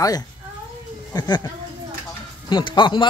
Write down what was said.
ហើយមិនថងមក។